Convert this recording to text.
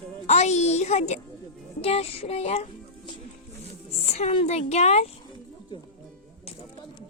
Ay hadi gel şuraya. Sen de gel.